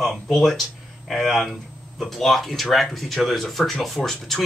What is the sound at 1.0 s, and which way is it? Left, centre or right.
Speech, centre.